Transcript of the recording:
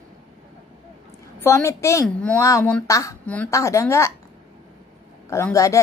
Vomiting, mual, muntah, muntah ada nggak? Kalau nggak ada,